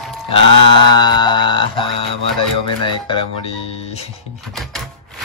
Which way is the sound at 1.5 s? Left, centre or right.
Centre.